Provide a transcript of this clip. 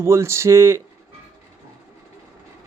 বলছে।